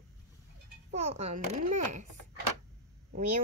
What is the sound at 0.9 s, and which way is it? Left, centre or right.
A woman's voice, right.